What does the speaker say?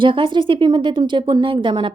झकास रेसिपीमध्ये तुमचे पुन्हा एकदा.